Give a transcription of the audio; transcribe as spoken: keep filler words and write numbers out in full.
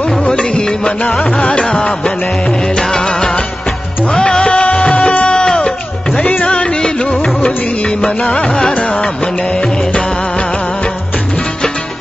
लूली Mannara मनैला। ओ जैरानी लूली Mannara मनैला।